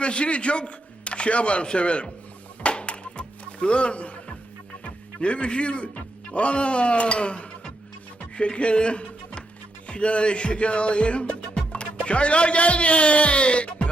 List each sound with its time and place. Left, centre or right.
0.0 s speech: left
2.6 s music: left
4.8 s speech: left
9.8 s music: left